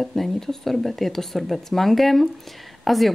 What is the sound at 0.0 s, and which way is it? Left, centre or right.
Speech, centre.